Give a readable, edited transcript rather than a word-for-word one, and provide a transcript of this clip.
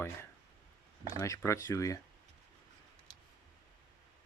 Значить, працює.